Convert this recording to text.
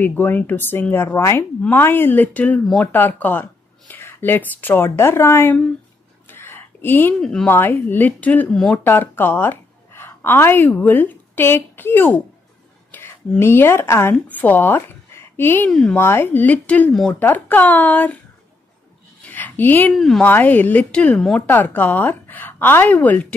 We're going to sing a rhyme, My Little Motor Car. Let's start the rhyme. In my little motor car, I will take you near and far in my little motor car. In my little motor car, I will